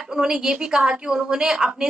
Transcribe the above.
उन्होंने ये भी कहा कि उन्होंने अपने